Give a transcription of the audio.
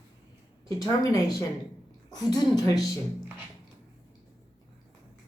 Determination, 굳은 결심.